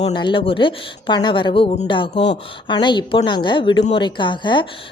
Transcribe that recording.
நல்ல ஒரு பண வரவு உண்டாகும். ஆனால் இப்போ நாங்கள் விடுமுறைக்காக